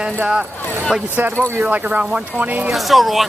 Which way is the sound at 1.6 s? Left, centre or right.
Right.